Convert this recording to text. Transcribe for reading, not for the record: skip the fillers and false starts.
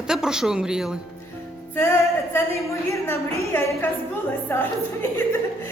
Те, про що ви мріяли? Це неймовірна мрія, яка збулася, розумієте?